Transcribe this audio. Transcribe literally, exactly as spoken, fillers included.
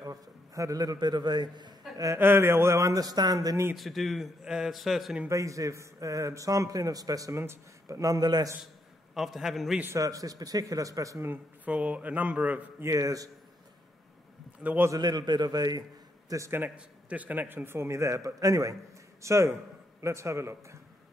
I've had a little bit of a uh, earlier, although I understand the need to do uh, certain invasive uh, sampling of specimens, but nonetheless, after having researched this particular specimen for a number of years, there was a little bit of a disconnect, disconnection for me there. But anyway, so let's have a look.